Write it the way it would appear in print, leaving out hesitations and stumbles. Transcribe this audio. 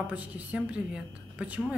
Папочки, всем привет! Почему